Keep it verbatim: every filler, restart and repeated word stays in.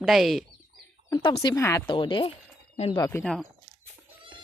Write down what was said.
ได้ มันต้องสิบห้าโตเด้แม่นบอกพี่น้อง